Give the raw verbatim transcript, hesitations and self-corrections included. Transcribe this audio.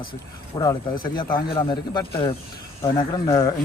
ஒரு ஆளுக்கு அது சரியாக தாங்க இல்லாமல் இருக்குது. பட் நகரன்.